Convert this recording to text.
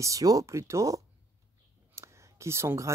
Plutôt, qui sont